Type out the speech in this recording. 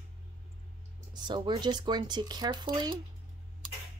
So we're just going to carefully